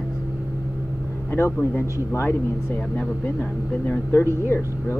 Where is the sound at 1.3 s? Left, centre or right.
Left.